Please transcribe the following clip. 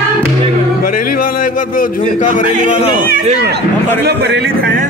बरेली वाला एक बार तो झुमका बरेली वाला। एक मिनट, हम लोग बरेली से आए हैं।